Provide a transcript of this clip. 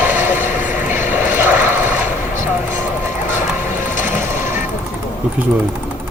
왜 이렇게 좋아해?